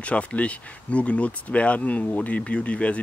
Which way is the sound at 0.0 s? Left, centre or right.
Left.